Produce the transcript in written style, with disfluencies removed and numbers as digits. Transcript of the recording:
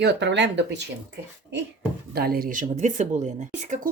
І відправляємо до печінки. І далі ріжемо дві цибулини.